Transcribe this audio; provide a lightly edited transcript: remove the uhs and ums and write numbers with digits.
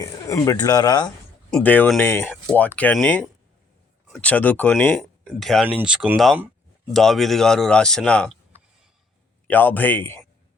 బిడ్లారా, దేవుని వాక్యాన్ని చదువుకొని ధ్యానించుకుందాం. దావీదు గారు రాసిన 50.